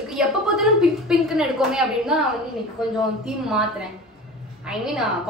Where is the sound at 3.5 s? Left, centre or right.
Centre.